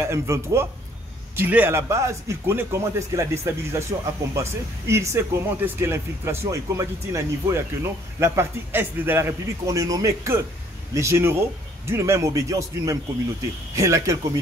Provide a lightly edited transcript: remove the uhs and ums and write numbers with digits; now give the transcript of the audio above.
M23, qu'il est à la base, il connaît comment est-ce que la déstabilisation a commencé, il sait comment est-ce que l'infiltration est comme à niveau ya que non, la partie est de la République, on ne nommait que les généraux d'une même obédience, d'une même communauté. Et laquelle communauté?